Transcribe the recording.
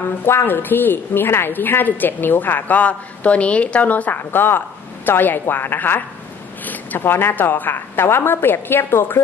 กว้างอยู่ที่มีขนาดอยู่ที่ 5.7 นิ้วค่ะ ก็ตัวนี้เจ้าโน้ต3ก็จอใหญ่กว่านะคะ เฉพาะหน้าจอค่ะ แต่ว่าเมื่อเปรียบเทียบตัวเครื่อง